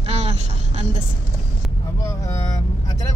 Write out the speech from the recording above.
ആഹാ, അന്തസ്. അപ്പോൾ അച്ഛനെ.